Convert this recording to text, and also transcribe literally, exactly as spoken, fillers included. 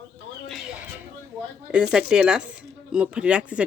এই যে চারটে এলাচ মুখ ফাটিয়ে রাখছি।